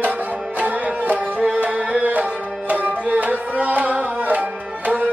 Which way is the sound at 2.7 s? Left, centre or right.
Right.